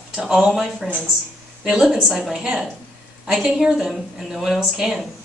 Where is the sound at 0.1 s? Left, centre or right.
Centre.